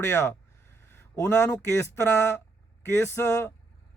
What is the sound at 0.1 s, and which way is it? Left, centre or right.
Speech, left.